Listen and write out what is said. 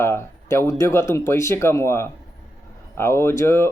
त्या उद्योगातून पैसे कमवा. अहो, जो.